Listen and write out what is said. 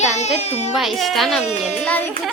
ಅಂದರೆ ತುಂಬ ಇಷ್ಟ ನಮ್ಗೆಲ್ಲರಿಗೂ.